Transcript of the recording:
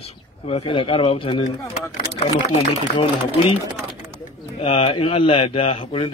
Saboda haka ina ƙara ba mutanen ƙaramar hukumar mulki ta wannan haƙuri, in Allah ya da haƙurin.